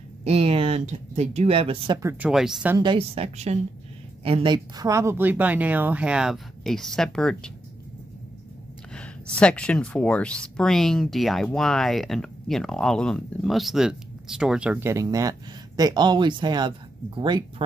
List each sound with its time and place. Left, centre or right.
0.2 s speech: right; by 2.8 s centre
2.8 s speech: right; by 7.5 s centre
8.9 s speech: centre; by 17.6 s right